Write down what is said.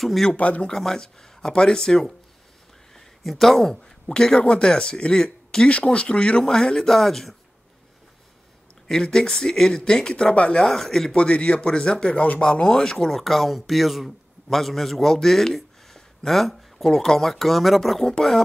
Sumiu, o padre nunca mais apareceu. Então, o que que acontece? Ele quis construir uma realidade. Ele tem que trabalhar, ele poderia, por exemplo, pegar os balões, colocar um peso mais ou menos igual dele, né? Colocar uma câmera para acompanhar.